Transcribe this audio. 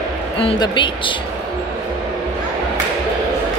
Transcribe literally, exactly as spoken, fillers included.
On the beach.